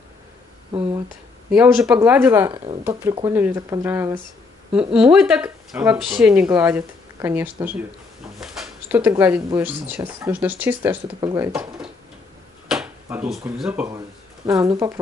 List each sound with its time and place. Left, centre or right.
0.7 s speech: centre
1.5 s speech: centre